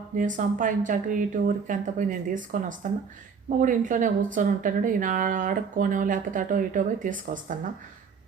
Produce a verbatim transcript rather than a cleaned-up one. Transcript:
నేను సంపాదించి అటు ఇటు ఊరికి అంత పోయి నేను తీసుకొని వస్తాను. మొగుడు ఇంట్లోనే కూర్చొని ఉంటాడు. ఈయన అడుక్కోనో లేకపోతే అటో ఇటో పోయి తీసుకొస్తున్నా.